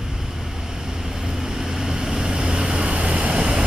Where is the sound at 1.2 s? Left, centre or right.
Centre.